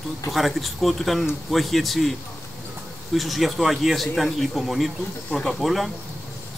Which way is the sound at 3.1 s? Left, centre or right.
Centre.